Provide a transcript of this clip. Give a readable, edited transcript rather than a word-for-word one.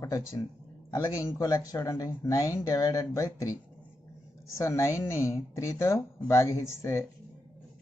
1 వచ్చింది. అలాగే ఇంకో లెక్క చూడండి, 9 divided by 3. So 9ని 3తో భాగిస్తే.